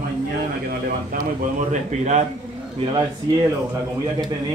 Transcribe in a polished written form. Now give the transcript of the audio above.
Mañana que nos levantamos y podemos respirar, mirar al cielo, la comida que tenemos.